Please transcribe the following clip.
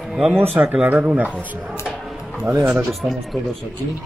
Vamos a aclarar una cosa, ¿vale? Ahora que estamos todos aquí.